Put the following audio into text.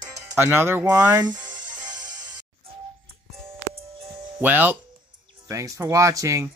Another one. Well, thanks for watching.